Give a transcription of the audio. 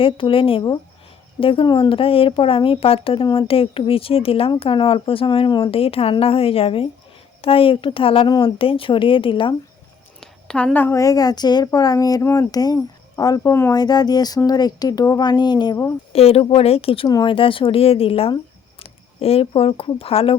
তুলে নেব। দেখুন বন্ধুরা, এরপর আমি পাত্রের মধ্যে একটু বিছিয়ে দিলাম, কারণ অল্প সময়ের মধ্যেই ঠান্ডা হয়ে যাবে, তাই একটু থালার মধ্যে ছড়িয়ে দিলাম। ঠান্ডা হয়ে গেছে। এরপর আমি এর মধ্যে অল্প ময়দা দিয়ে সুন্দর একটি ডো বানিয়ে নেব। এর উপরে কিছু ময়দা ছড়িয়ে দিলাম। এরপর খুব ভালো।